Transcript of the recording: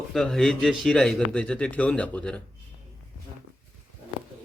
फक्त हे जे शिर आहे गणपतीचं ते ठेवून दाखव जरा.